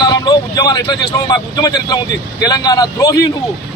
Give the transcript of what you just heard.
ఉద్యమాలు ఎట్లా చేసినావో మాకు ఉద్యమ చరిత్ర ఉంది. తెలంగాణ ద్రోహి నువ్వు.